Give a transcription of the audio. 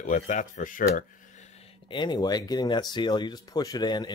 With, that's for sure. Anyway, getting that seal, you just push it in.